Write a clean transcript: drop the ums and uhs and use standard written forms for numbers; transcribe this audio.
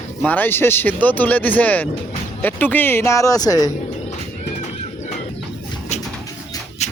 মারাই শেষ সিদ্ধ তুলে দিছেন। একটু কি না আরো আছে?